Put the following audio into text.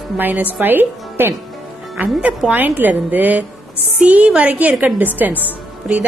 -5, 10. அந்த பாயிண்ட்ல இருந்து சி வரைக்கும் இருக்க டிஸ்டன்ஸ், புரியுதா?